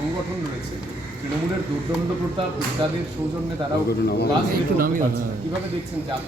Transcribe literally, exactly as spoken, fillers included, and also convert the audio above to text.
সংগঠন রয়েছে, তৃণমূলের দুর্দণ্ড প্রতাপ নেতাদের সৌজন্যে তারাও বাস বের করতে পারছে না। কিভাবে দেখছেন যে?